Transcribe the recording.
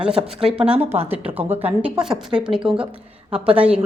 Subscribe பண்ணாமல் பார்த்துட்ருக்கோங்க, கண்டிப்பாக subscribe பண்ணிக்கோங்க. அப்போ தான்.